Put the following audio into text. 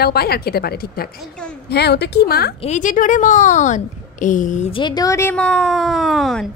পায় আর খেতে পারে ঠিকঠাক। হ্যাঁ, ওটা কি মা? এই যে ডোরেমন, এই যে ডোরেমন।